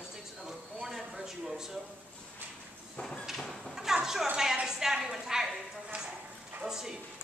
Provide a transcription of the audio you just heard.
Of a cornet virtuoso? I'm not sure if I understand you entirely, Professor. We'll see.